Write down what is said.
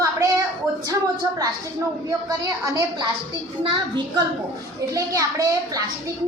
આપણે ઓછામાં ઓછો પ્લાસ્ટિકનો ઉપયોગ કરીએ અને પ્લાસ્ટિકના વિકલ્પો, એટલે કે આપણે પ્લાસ્ટિકની.